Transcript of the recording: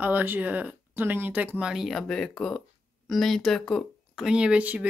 Ale že to není tak malý, aby jako, není to jako klidně větší by.